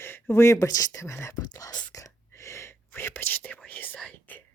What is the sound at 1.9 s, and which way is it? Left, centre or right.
Whispering, left.